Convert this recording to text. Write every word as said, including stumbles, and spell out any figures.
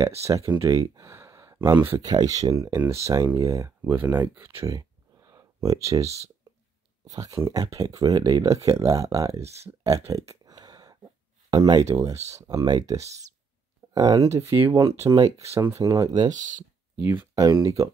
Get secondary ramification in the same year with an oak tree, which is fucking epic, really. Look at that. That is epic. I made all this. I made this. And if you want to make something like this, you've only got